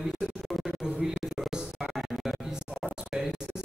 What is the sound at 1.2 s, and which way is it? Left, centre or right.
Music, centre.